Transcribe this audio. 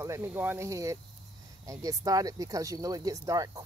Let me go on ahead and get started because you know it gets dark.